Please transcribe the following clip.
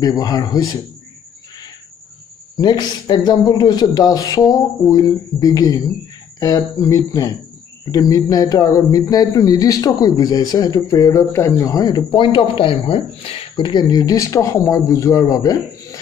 ব্যৱহাৰ হৈছে। নেক্সট এক্সাম্পলটো হৈছে, "The show will begin at midnight." গতিকে মিড নাইটৰ আগত, মিড নাইটটো নিৰ্দিষ্টকৈ বুজাইছে, সেইটো period of time নহয়, সেইটো point of time হয়। গতিকে নিৰ্দিষ্ট সময় বুজোৱাৰ বাবে।